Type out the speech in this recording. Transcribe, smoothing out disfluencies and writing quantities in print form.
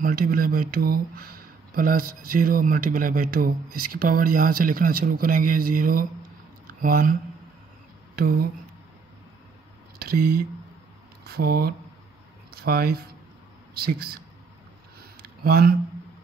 Multiply by 2 plus 0 multiply by 2। इसकी power यहाँ से लिखना शुरू करेंगे 0 1 2 3 4 5 6 1।